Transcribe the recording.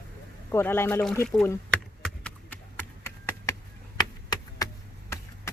กดอะไรมาลงที่ปูน